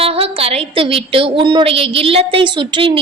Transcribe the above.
கரைத்துவிட்டு உன்னுடைய இல்லத்தை சுற்றி.